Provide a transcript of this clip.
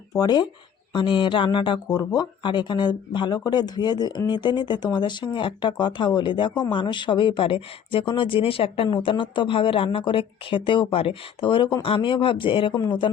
পরে মানে রান্নাটা করব। আর এখানে ভালো করে ধুয়ে নিতে নিতে তোমাদের সঙ্গে একটা কথা বলি। দেখো, মানুষ সবই পারে, যে কোনো জিনিস একটা নূতনত্বভাবে রান্না করে খেতেও পারে। তো ওইরকম আমিও ভাবছি এরকম নূতন।